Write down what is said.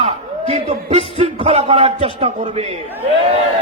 কিন্তু বিশৃঙ্খলা করার চেষ্টা করবে।